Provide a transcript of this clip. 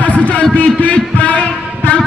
ଆସୁଛନ୍ତି କେକ୍ ପାଇଁ। ତାଙ୍କୁ।